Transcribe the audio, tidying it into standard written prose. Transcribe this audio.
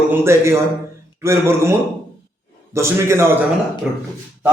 বর্গমূল তো একই হয়, 2 এর বর্গমূল দশমিকে নেওয়া যাবে না, √2।